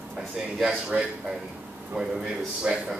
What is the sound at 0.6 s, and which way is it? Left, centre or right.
Speech, centre.